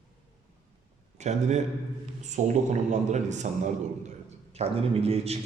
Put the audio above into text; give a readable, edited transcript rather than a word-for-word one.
Kendini solda konumlandıran insanlar da ondaydı. Kendini milliyetçi